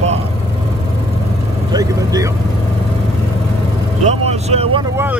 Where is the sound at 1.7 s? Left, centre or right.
Centre.